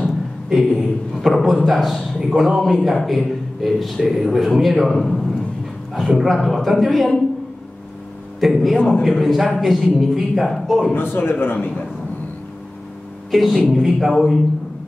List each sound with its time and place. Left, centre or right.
0.5 s a sound: centre
1.1 s a man's voice: centre
8.4 s a man's voice: centre
11.0 s a man's voice: left
13.3 s a man's voice: centre